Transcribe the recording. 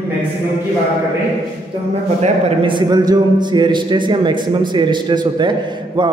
Maximum की बात कर रहे हैं तो हमें पता है परमिसिबल जो शेयर स्ट्रेस या maximum shear stress होता है वो।